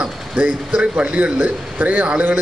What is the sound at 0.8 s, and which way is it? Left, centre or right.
Speech, right.